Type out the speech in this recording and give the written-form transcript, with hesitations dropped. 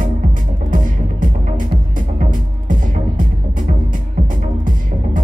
(no speech)